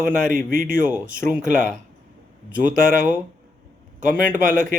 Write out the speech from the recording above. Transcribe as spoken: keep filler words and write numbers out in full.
આવનારી વિડીયો શૃંખલા જોતા રહો. કમેન્ટમાં લખી.